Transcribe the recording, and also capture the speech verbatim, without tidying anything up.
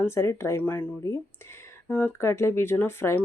ಒಂದು ಸರಿ ಟ್ರೈ ಮಾಡಿ ನೋಡಿ. ಕಡಲೆ ಬೀಜನ ಫ್ರೈ.